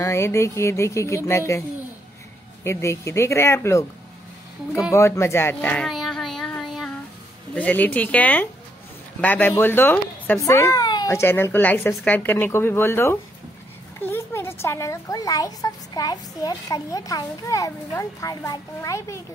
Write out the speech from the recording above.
हाँ ये देखिए, देखिए कितना ये देखिए, देख रहे हैं आप लोग, तो बहुत मजा आता है। यहाँ यहाँ यहाँ। तो चलिए ठीक है, बाय बाय बोल दो सबसे, और चैनल को लाइक सब्सक्राइब करने को भी बोल दो। प्लीज मेरे चैनल को like subscribe share करिए। Thank you everyone for watching my video.